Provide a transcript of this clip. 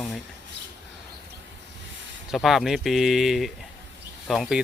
ตรงนี้ สภาพนี้ปี2 ปี